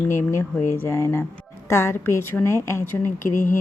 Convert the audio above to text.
এমনি এমনি হয়ে যায় না, তার পেছনে একজন গৃহিণী।